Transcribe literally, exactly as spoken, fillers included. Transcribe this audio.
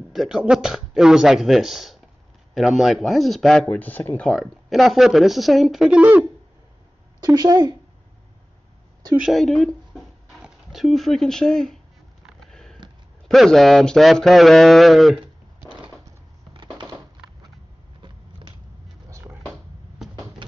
What? The? It was like this. And I'm like, why is this backwards? The second card. And I flip it. It's the same freaking thing. Touche. Touche, dude. Too freaking shay. Prism, Steph Curry. That's fine.